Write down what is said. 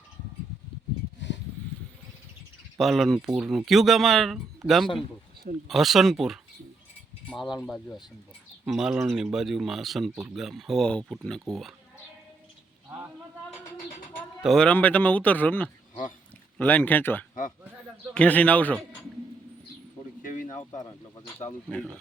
પાલનપુરનું કયું ગામ? આ ગામ હસનપુર. માલણ બાજુ હસનપુર. માલણની બાજુમાં હસનપુર ગામ, 1.25 ફૂટના કુવા. તો હવે રામભાઈ, તમે ઉતરશો એમ ને? હા. લાઈન ખેંચવા? હા. ખેંચીને આવશો? થોડી ખેવીને આવતા રહે એટલે પછી ચાલુ થઈ જાય.